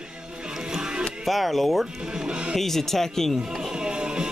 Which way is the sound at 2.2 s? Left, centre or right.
Right.